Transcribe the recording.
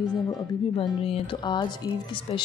हैं वो अभी भी बन रही हैं। तो आज ईद की स्पेशल।